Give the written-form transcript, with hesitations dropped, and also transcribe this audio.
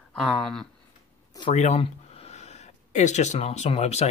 Freedom. It's just an awesome website.